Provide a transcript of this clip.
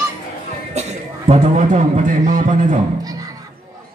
Patawatong, pate mapana to.